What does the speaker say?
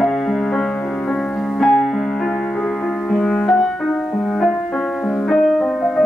(no speech)